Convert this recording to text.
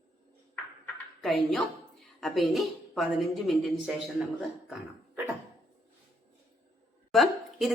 കഴിഞ്ഞു. അപ്പം ഇനി 15 മിനിറ്റിന് ശേഷം നമുക്ക് കാണാം കേട്ടോ. അപ്പം ഇത്.